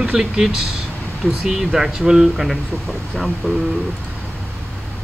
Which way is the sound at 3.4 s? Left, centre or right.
Right.